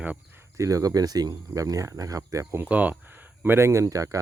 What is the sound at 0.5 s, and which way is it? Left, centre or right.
Speech, right.